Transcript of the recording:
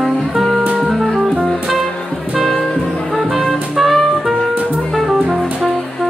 (no speech)